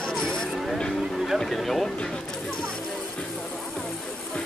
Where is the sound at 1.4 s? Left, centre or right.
Centre.